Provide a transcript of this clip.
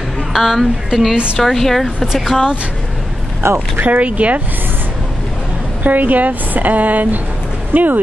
The news store here, what's it called? Oh, Prairie Gifts. Prairie Gifts and News.